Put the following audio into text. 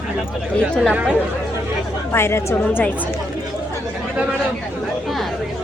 इथून आपण पायऱ्या चढून जायचं.